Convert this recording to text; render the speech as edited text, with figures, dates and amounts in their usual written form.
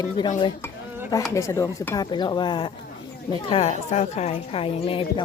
พี่น้องเอ้ย ไป เดี๋ยวสะดวกสิพาไปเลาะว่า แม่ค้าชาวขายขายหยังแน่พี่น้อง.